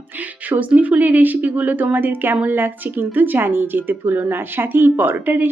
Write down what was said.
সজনে ফুলের রেসিপিগুলো তোমাদের কেমন লাগছে কিন্তু জানিয়ে যেতে ভুলো না। সাথে এই পরোটার।